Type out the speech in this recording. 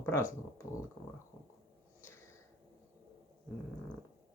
Образливо по великому рахунку.